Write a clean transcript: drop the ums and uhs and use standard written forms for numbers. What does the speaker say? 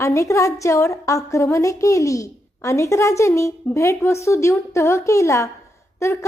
अनेक राज्यावर आक्रमणे केली. अनेक राजांनी भेटवस्तू देऊन तह केला, तर.